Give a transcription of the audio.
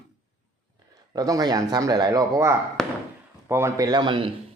เราต้องขยันซ้ำหลายๆรอบเพราะว่า พอมันเป็นแล้วมัน